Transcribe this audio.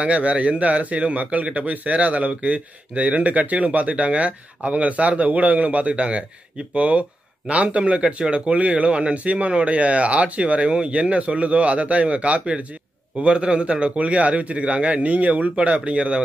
வேற எந்த அரசியலும் மக்கள்கிட்ட போய் சேராத அளவுக்கு இந்த இரண்டு கட்சிகளும் பார்த்துக்கிட்டாங்க, அவங்க சார்ந்த ஊடகங்களும் பார்த்துக்கிட்டாங்க. இப்போது நாம் தமிழர் கட்சியோட கொள்கைகளும் அண்ணன் சீமானோடைய ஆட்சி வரையும் என்ன சொல்லுதோ அதை தான் இவங்க காப்பி அடித்து ஒவ்வொருத்தரும் வந்து தன்னோட கொள்கையை அறிவிச்சிருக்கிறாங்க. நீங்கள் உள்பட அப்படிங்கிறத.